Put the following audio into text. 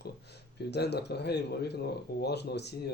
Південна Корея, ймовірно, уважно оцінює.